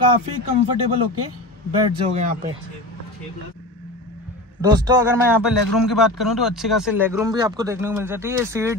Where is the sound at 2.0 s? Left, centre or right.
Centre.